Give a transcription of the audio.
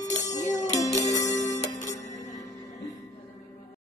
You.